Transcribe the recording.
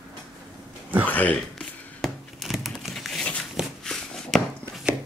Okay.